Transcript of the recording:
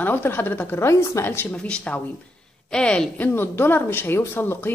أنا قلت لحضرتك الرئيس ما قالش مفيش تعويم، قال انه الدولار مش هيوصل لقيمة.